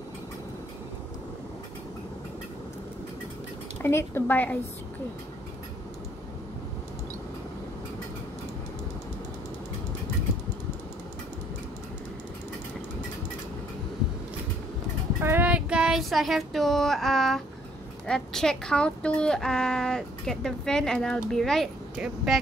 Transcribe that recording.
I need to buy ice cream. Alright guys, I have to check how to get the van, and I'll be right back.